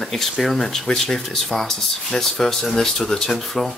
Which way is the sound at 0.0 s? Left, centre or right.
Centre.